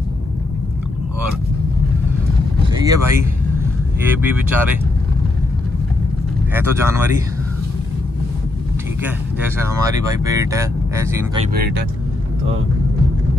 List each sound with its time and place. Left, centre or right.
2.8 s speech: centre
6.5 s speech: centre
9.4 s speech: centre
11.5 s speech: right